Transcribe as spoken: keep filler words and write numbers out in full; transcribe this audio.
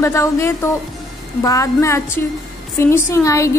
बताओगे तो बाद में अच्छी फिनिशिंग आएगी।